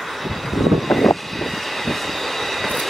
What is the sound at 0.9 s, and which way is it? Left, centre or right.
Vehicle, centre.